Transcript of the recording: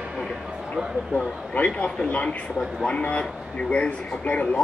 Okay. Right after lunch for that 1 hour, you guys applied a lot.